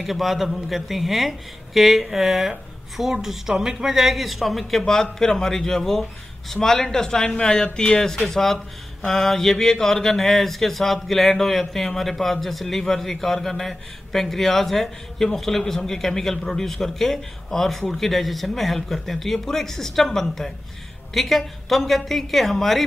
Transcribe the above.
के बाद अब हम कहते हैं कि फूड स्टोमिक में जाएगी, स्टोमिक के बाद फिर हमारी जो है वो स्मॉल इंटेस्टाइन में आ जाती है। इसके साथ ये भी एक ऑर्गन है, इसके साथ ग्लैंड हो जाते हैं हमारे पास, जैसे लीवर एक ऑर्गन है, पेंक्रियाज है, ये मुख्तलिफ़ किस्म के केमिकल प्रोड्यूस करके और फूड की डाइजेशन में हेल्प करते हैं। तो ये पूरा एक सिस्टम बनता है, ठीक है। तो हम कहते हैं कि हमारी